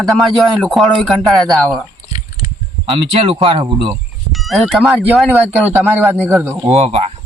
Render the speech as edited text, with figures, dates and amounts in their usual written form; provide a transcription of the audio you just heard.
તમારે જેવા લુખવાડો એ કંટાળ્યા હતા આવે. અમે ચે લુખવાર હબુડો? એટલે તમારે જેવાની વાત કરું, તમારી વાત નહીં કરતો. ઓ બા.